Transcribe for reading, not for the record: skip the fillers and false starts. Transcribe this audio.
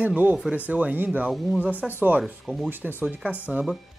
Renault ofereceu ainda alguns acessórios, como o extensor de caçamba,